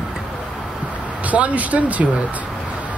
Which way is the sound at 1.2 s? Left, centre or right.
Right.